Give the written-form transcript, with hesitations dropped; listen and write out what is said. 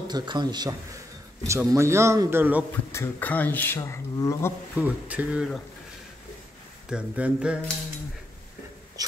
看一下，怎么样的 로프트 看一下 로프트라，噔噔噔。